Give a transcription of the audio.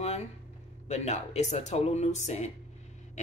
But no, it's a total new scent.